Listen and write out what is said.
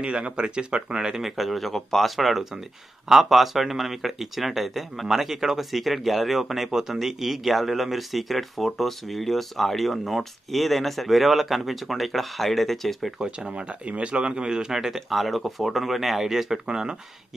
ఈ విధంగా ప్రెస్ చేసి పట్టుకున్నట్టయితే మీరు ఇక్కడ చూడొచ్చు, ఒక పాస్వర్డ్ అడుగుతుంది. ఆ పాస్వర్డ్ని మనం ఇక్కడ ఇచ్చినట్టయితే మనకి ఇక్కడ ఒక secret gallery open అయిపోతుంది. ఈ గ్యాలరీలో మీరు secret photos, videos, audio, notes ఏదైనా సరే వేరే వాళ్ళకి కనిపించకుండా ఇక్కడ హైడ్ అయితే చేసి పెట్టుకోవచ్చు అనమాట. ఇమేజ్లో కనుక మీరు చూసినట్టయితే ఆల్రెడీ ఒక ఫోటోను కూడా నేను హైడ్ చేసి పెట్టుకున్నాను.